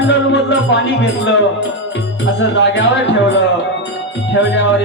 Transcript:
मधलं पाणी घेतलं, असं जाग्यावर ठेवलं. ठेवल्यावर.